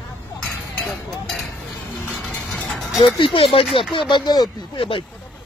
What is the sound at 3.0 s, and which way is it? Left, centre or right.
Speech, left.